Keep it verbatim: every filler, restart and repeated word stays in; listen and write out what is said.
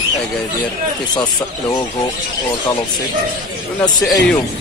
اكادير اختصاص الهوغو والكالوبسي. والناس سي أيوب.